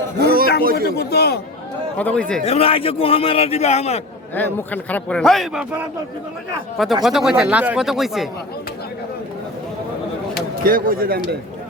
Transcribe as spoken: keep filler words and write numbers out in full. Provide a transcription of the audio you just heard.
গরুর দাম কত কত? কত কইছে? এবার আজ গুহা মারা দিবে আমার। হ্যাঁ, মুখখান খারাপ করে না। হেই বাপারা দশ দিবে লাগা। কত কত কইছে লাস্ট? কত কইছে? কে কইছে দাম রে?